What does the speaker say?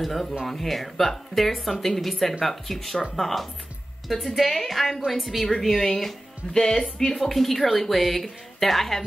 I love long hair, but there's something to be said about cute short bobs. So today I'm going to be reviewing this beautiful Kinky Curly wig that I have